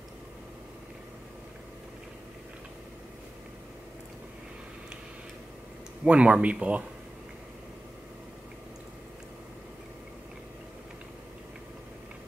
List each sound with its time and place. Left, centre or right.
6.0 s speech: centre